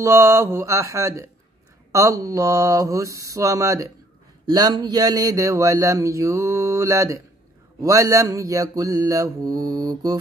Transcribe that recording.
আল্লাহু আহাদ, আল্লাহুস সামাদ, লাম ইয়ালিদ ওয়া লাম ইউলাদ ওয়া লাম ইয়াকুল লাহু।